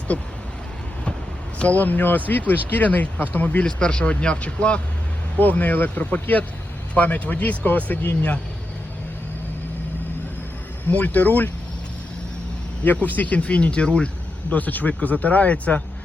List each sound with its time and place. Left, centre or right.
0.1 s speech: left
1.5 s speech: left
3.7 s speech: left
5.4 s speech: left
6.0 s speech: left
10.9 s speech: left
12.8 s speech: left
14.5 s speech: left